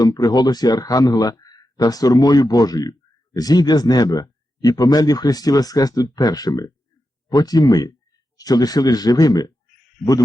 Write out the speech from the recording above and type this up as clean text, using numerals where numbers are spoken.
При голосі Архангела та сурмою Божою, зійде з неба, і померлі в Христі воскреснуть першими. Потім ми, що лишились живими, будемо.